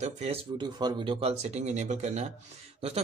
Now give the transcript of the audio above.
हो face beauty for video call setting enable करना है। दोस्तों।